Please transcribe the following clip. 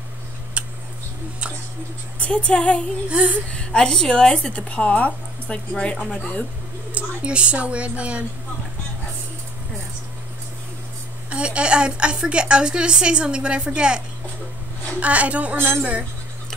Titties. I just realized that the paw is like right on my boob. You're so weird, Leanne. I know. I forget. I was going to say something, but I forget. I don't remember.